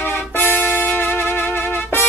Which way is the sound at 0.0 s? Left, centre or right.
Left.